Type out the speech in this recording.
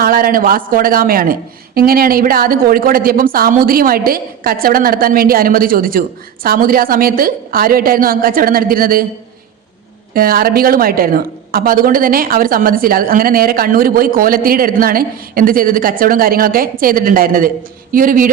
ആളാരാണ്? വാസ്കോഡഗാമയാണ്. എങ്ങനെയാണ് ഇവിടെ ആദ്യം കോഴിക്കോട് എത്തിയപ്പം സാമൂതിരിയുമായിട്ട് കച്ചവടം നടത്താൻ വേണ്ടി അനുമതി ചോദിച്ചു. സാമൂതിരി ആ സമയത്ത് ആരുമായിട്ടായിരുന്നു കച്ചവടം നടത്തിയിരുന്നത്? അറബികളുമായിട്ടായിരുന്നു. അപ്പൊ അതുകൊണ്ട് തന്നെ അവർ സമ്മതിച്ചില്ല. അങ്ങനെ നേരെ കണ്ണൂർ പോയി കോലത്തിരിയുടെ അടുത്തുനിന്നാണ് എന്ത് ചെയ്തത്? കച്ചവടം കാര്യങ്ങളൊക്കെ ചെയ്തിട്ടുണ്ടായിരുന്നത്. ഈ ഒരു വീഡിയോ.